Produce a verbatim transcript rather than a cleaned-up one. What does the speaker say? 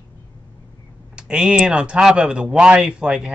And on top of it, the wife like.